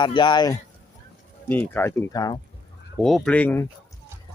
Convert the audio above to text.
าดยาย นี่ขายถุงเท้า โอ้เพลง